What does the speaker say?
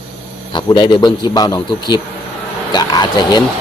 ถ้าผู้ใดได้เบิ่งคลิปบ่าวหนองทุกคลิป ก็อาจจะเห็น